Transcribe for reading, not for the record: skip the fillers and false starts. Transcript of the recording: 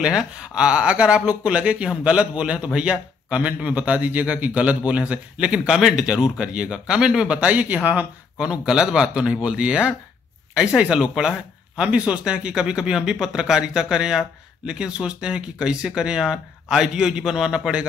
हैं। अगर आप लोग को लगे कि हम गलत बोले हैं तो भैया कमेंट में बता दीजिएगा कि गलत बोले हैं, लेकिन कमेंट जरूर करिएगा, कमेंट में बताइए कि हाँ हम कोनो गलत बात तो नहीं बोल दिए यार। ऐसा ऐसा लोग पड़ा है। हम भी सोचते हैं कि कभी कभी हम भी पत्रकारिता करें यार, लेकिन सोचते हैं कि कैसे करें यार, आईडी बनवाना पड़ेगा।